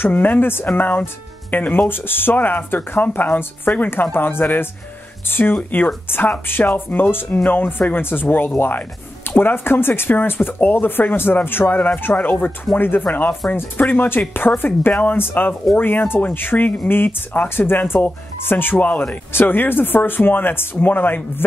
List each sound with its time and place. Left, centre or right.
0.0 s speech: left
14.5 s speech: left
18.8 s speech: left
19.3 s speech: left